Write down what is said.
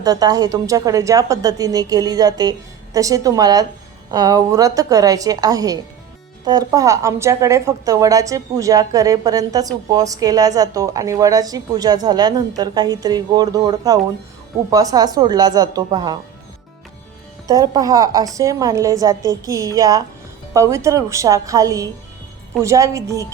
पद्धत आहे. तुमच्याकडे ज्या पद्धतीने केली जाते तसे तुम्हाला व्रत करायचे आहे. तर पहा, आमच्याकडे फक्त वडाची पूजा करेपर्यंतच उपवास केला जातो आणि वडाची पूजा झाल्यानंतर काहीतरी गोडधोड खाऊन उपवास हा सोडला जातो. पहा, तर पहा, असे मानले जाते की या पवित्र वृक्षाखाली पूजाविधी.